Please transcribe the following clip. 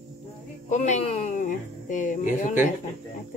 Comen ¿Y eso qué? mayonesa.